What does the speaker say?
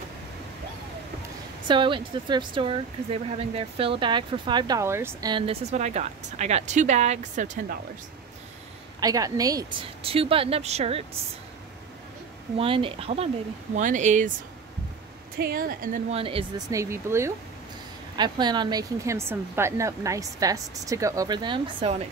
So I went to the thrift store because they were having their fill a bag for $5, and this is what I got. I got two bags, so $10. I got Nate two button-up shirts. One, hold on, baby. One is tan, and then one is this navy blue. I plan on making him some button-up nice vests to go over them, so I'm